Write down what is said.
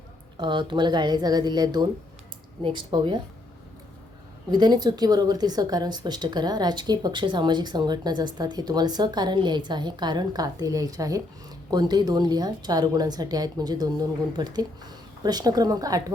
तुम्हाला गाळल्या जागा दिल्या आहेत दोन. नेक्स्ट पाहूया. विधाने चुकीबरोबर ते सकारण स्पष्ट करा. राजकीय पक्ष सामाजिक संघटनाच असतात, हे तुम्हाला सकारण लिहायचं आहे. कारण का ते लिहायचं आहे. कोणतेही दोन लिहा, 4 गुणांसाठी आहेत, म्हणजे दोन दोन गुण पडतील. प्रश्न क्रमांक 8.